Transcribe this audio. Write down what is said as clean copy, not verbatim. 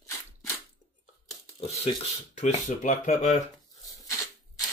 Or 6 twists of black pepper.